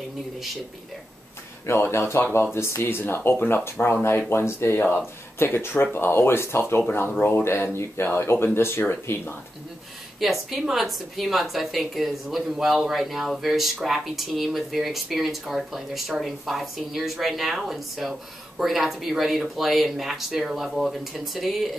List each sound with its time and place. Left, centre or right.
1.7 s speech: left
10.2 s speech: centre